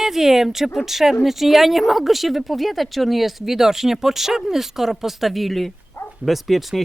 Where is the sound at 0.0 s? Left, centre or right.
Centre.